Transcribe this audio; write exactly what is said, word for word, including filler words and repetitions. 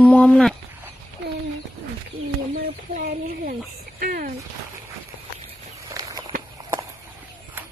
មុំណា គ្នាមើលផ្លែនេះឡើងស្អាត។